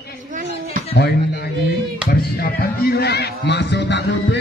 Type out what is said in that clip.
Poin lagi persiapan, iya masuk tak.